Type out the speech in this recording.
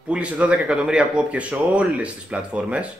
Πούλησε 12 εκατομμύρια κόπιες σε όλες τις πλατφόρμες.